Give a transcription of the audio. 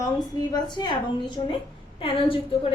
Long sleeve আছে এবং নিচনে panel যুক্ত করে।